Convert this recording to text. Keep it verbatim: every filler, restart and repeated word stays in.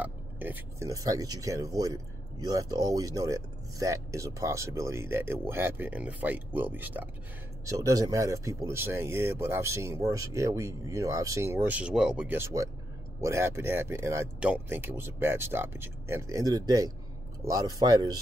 And if and the fact that you can't avoid it, you'll have to always know that that is a possibility that it will happen and the fight will be stopped. So it doesn't matter if people are saying, yeah, but I've seen worse. Yeah, we, you know, I've seen worse as well. But guess what? What happened, happened. And I don't think it was a bad stoppage. And at the end of the day, a lot of fighters